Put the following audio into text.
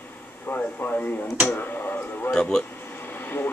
Try and find me another, the right Doublet.